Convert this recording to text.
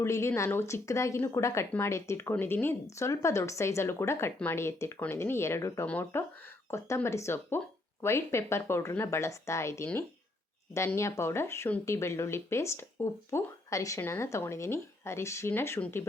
ಈರುಳ್ಳಿಲಿ ನಾನು ಚಿಕ್ಕದಾಗಿಯೂ ಕೂಡ ಕಟ್ ಮಾಡಿ ಎತ್ತಿಟ್ಕೊಂಡಿದ್ದೀನಿ, ಸ್ವಲ್ಪ ದೊಡ್ಡ ಸೈಜಲ್ಲೂ ಕೂಡ ಕಟ್ ಮಾಡಿ ಎತ್ತಿಟ್ಕೊಂಡಿದ್ದೀನಿ. 2 ಟೊಮೊಟೊ, ಕೊತ್ತಂಬರಿ ಸೊಪ್ಪು, ವೈಟ್ ಪೆಪ್ಪರ್ ಪೌಡ್ರನ್ನ ಬಳಸ್ತಾ ಇದ್ದೀನಿ. ಧನಿಯಾ ಪೌಡರ್, ಶುಂಠಿ ಬೆಳ್ಳುಳ್ಳಿ ಪೇಸ್ಟ್, ಉಪ್ಪು, ಅರಿಶಿಣನ ತೊಗೊಂಡಿದ್ದೀನಿ. ಅರಿಶಿಣ, ಶುಂಠಿ.